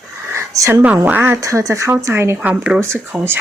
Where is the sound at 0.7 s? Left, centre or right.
Centre.